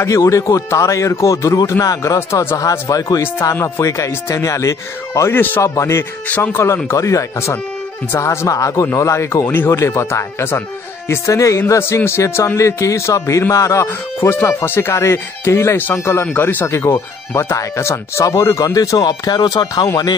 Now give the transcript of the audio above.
लागि उडेको तारा एयरको दुर्घटनाग्रस्त जहाज भएको स्थानमा पुगेका स्थानीयले अहिले शव भने संकलन गरिरहेका छन्। जहाजमा आगो नलागेको उनीहरूले बताएका छन्। स्थानीय इन्द्रसिंह शेरचनले केही शव भिरमा र खोजमा फसेकाले केहीलाई संकलन गरिसकेको बताएका छन्। शवहरू गन्दैछौँ, अप्ठ्यारो छ ठाउँ भने।